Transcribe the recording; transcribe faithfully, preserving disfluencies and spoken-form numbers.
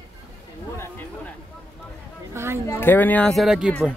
Ay, no. ¿Qué venían a hacer aquí, pues?